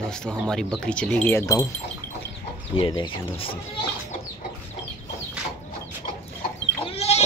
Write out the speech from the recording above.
दोस्तों हमारी बकरी चली गई है गांव। ये देखें दोस्तों।